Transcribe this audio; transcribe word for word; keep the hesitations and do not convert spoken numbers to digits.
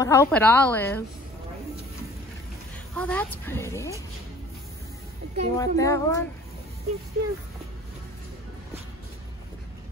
I hope it all is. Oh, that's pretty. You want that one? Yes, yes.